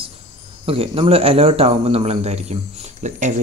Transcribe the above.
Okay, നമ്മൾ alert ആകുമ്പോൾ നമ്മൾ എന്തായിരിക്കും? ലൈക്ക്.